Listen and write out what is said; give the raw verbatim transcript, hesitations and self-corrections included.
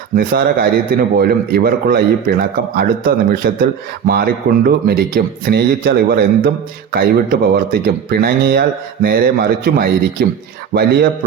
നിസ്സാര കാര്യത്തിനു പോലും ഇവർക്കുള്ള ഈ പിണക്കം അടുത്ത നിമിഷത്തിൽ മാറിക്കൊണ്ടുമിരിക്കും. സ്നേഹിച്ചാൽ ഇവർ എന്തും കൈവിട്ട് പ്രവർത്തിക്കും. പിണങ്ങിയാൽ നേരെ മറിച്ചുമായിരിക്കും. വലിയ.